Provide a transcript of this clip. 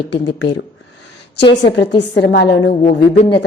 పెట్టింది పేరు. చేసే ప్రతి సినిమాలోనూ ఓ విభిన్నత.